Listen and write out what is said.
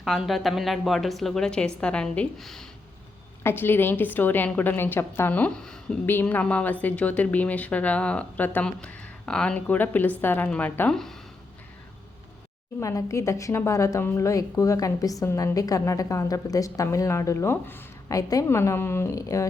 ఆంధ్ర తమిళనాడు బార్డర్స్లో కూడా చేస్తారండి. యాక్చువల్లీ ఇదేంటి స్టోరీ అని కూడా నేను చెప్తాను. భీమ్ అమావాస్య జ్యోతిర్భీమేశ్వర వ్రతం అని కూడా పిలుస్తారనమాట. మనకి దక్షిణ భారతంలో ఎక్కువగా కనిపిస్తుందండి, కర్ణాటక, ఆంధ్రప్రదేశ్, తమిళనాడులో. అయితే మనం.